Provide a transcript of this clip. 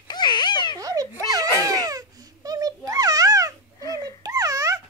ए मिट्टू, ए मिट्टू, ए मिट्टू।